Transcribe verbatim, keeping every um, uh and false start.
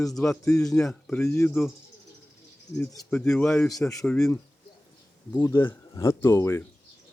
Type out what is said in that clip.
Через два тижні приїду і сподіваюся, що він буде готовий.